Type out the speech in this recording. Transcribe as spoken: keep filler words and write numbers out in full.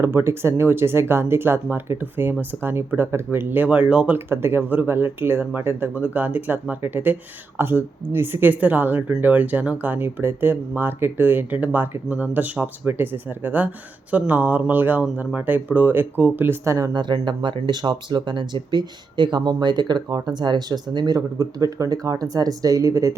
Boutiques అన్నీ వచ్చేసాయి. Gandhi cloth market famous. కానీ ఇప్పుడు అక్కడికి వెళ్ళే వాళ్ళు లోపలికి పెద్దగా ఎవ్వరు వెళ్ళట్లేదు అనమాట. ఇంతకుముందు గాంధీ క్లాత్ మార్కెట్ అయితే అసలు ఇసుకేస్తే రాలనట్టు ఉండేవాళ్ళు జనం. కానీ ఇప్పుడైతే మార్కెట్ ఏంటంటే మార్కెట్ ముందు అందరు షాప్స్ పెట్టేసేసారు కదా, సో నార్మల్గా ఉందన్నమాట. ఇప్పుడు ఎక్కువ పిలుస్తానే ఉన్నారు, రెండమ్మ రెండు షాప్స్లో కానీ అని చెప్పి. ఇక అమ్మమ్మ అయితే ఇక్కడ కాటన్ శారీస్ చూస్తుంది. మీరు ఒకటి గుర్తుపెట్టుకోండి, cotton saris daily wear అయితే.